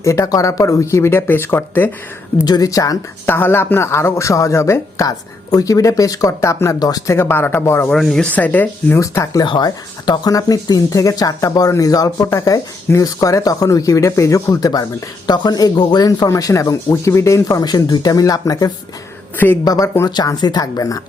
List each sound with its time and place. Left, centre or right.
0.0 s speech: left
0.3 s speech: left
2.4 s speech: left
3.2 s speech: left
5.0 s speech: left
6.7 s speech: left
7.1 s speech: left
7.6 s speech: left
8.3 s speech: left
9.0 s speech: left
9.4 s speech: left
15.3 s speech: left
16.9 s speech: left
17.6 s speech: left